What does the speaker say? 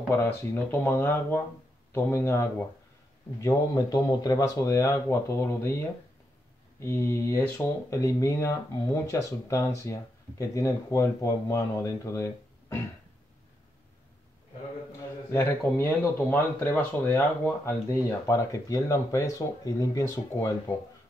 Para si no toman agua, tomen agua. Yo me tomo 3 vasos de agua todos los días y eso elimina muchas sustancias que tiene el cuerpo humano adentro de. Les recomiendo tomar 3 vasos de agua al día para que pierdan peso y limpien su cuerpo.